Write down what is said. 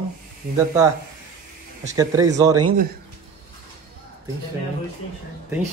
Ainda tá, acho que é 3 horas ainda. Tem chão, hein? Tem.